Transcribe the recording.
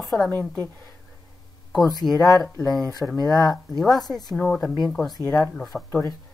Solamente considerar la enfermedad de base, sino también considerar los factores.